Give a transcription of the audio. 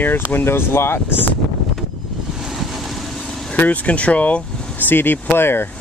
Mirrors, windows, locks, cruise control, CD player.